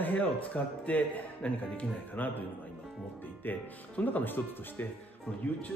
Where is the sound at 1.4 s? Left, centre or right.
Left.